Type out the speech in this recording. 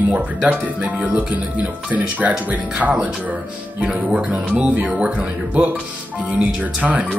More productive. Maybe you're looking to, finish graduating college, or, you're working on a movie or working on your book and you need your time. You're